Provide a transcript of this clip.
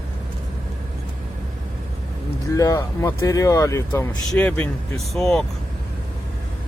Для матеріалів там щебінь, пісок.